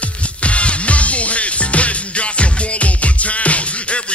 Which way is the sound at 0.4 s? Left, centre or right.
Left.